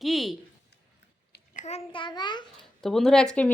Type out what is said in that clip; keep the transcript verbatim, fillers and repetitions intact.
কি? তো বন্ধুরা, আজকে।